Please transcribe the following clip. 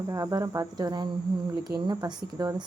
வியாபாரம் பார்த்துட்டு வரேன், உங்களுக்கு என்ன பசிக்குதோ அதை.